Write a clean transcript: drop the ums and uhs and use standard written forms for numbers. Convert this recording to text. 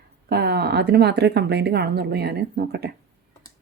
അതിന് മാത്രമേ കംപ്ലൈൻറ്റ് കാണുന്നുള്ളൂ. ഞാൻ നോക്കട്ടെ.